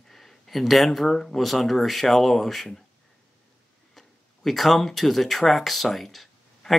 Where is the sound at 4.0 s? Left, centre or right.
Centre.